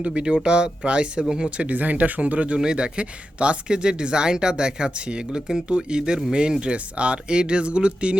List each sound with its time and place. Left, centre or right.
0.0 s speech: right
2.6 s speech: centre